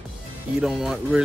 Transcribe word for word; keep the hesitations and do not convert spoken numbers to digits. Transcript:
You don't want really.